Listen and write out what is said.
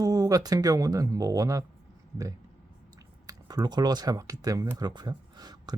같은 경우는 뭐 워낙 블루 컬러가 잘 맞기 때문에 그렇고요.